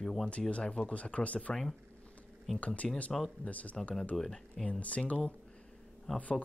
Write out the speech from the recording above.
You want to use iFocus across the frame in continuous mode, this is not gonna do it. In single focus